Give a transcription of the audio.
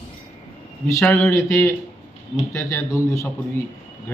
विशाळगड येथे नुकत्याच या 2 दिवसापूर्वी.